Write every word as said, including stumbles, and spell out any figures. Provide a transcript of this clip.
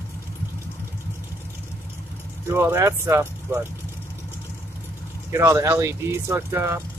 Do all that stuff, but get all the L E Ds hooked up.